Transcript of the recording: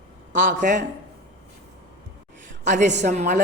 ஆக அதை.